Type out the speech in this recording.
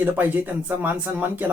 पाहिजे, त्यांचा मान सन्मान केला.